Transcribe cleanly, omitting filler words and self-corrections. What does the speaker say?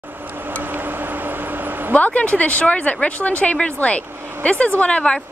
Welcome to the shores at Richland Chambers Lake. This is one of our